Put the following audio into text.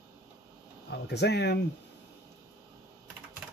Alakazam.